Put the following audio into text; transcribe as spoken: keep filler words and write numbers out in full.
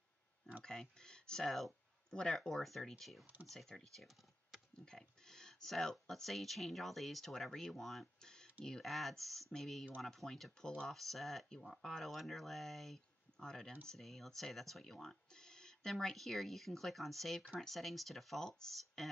Okay, so whatever, or thirty-two, let's say thirty-two. Okay, so let's say you change all these to whatever you want. You add, maybe you want a point of pull offset, you want auto underlay, auto density. Let's say that's what you want. Then right here, you can click on Save Current Settings to Defaults.